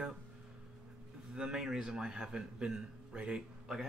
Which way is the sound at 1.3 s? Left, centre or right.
Centre.